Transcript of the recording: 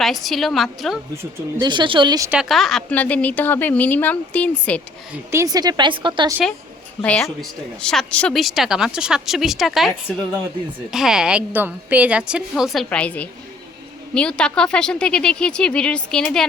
Price ছিল মাত্র 240 টাকা। আপনাদের নিতে হবে মিনিমাম 3 সেট। 3 সেটের প্রাইস কত আসে ভাইয়া? 720 টাকা। 720 টাকা, মাত্র 720 টাকায়। এক সেটের দামে 3 সেট। হ্যাঁ, একদম পেয়ে যাচ্ছেন হোলসেল প্রাইসে। নিউ তাকওয়া ফ্যাশন থেকে দেখিয়েছি। ভিডিওর স্ক্রিনে দেওয়া।